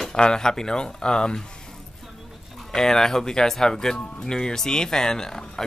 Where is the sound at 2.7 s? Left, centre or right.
Centre.